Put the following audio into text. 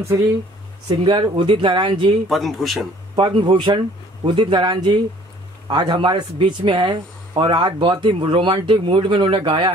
Shri singer Udit Narayan ji, Padma Bhushan Udit Narayan ji आज हमारे बीच में है और आज बहुत ही रोमांटिक मूड में उन्होंने गाया।